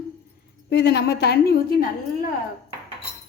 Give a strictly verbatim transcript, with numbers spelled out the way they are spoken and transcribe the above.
இப்போ இதை நம்ம தண்ணி ஊற்றி நல்லா.